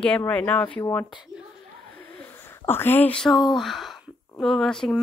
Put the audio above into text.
Game right now if you want. Okay, so we're versing.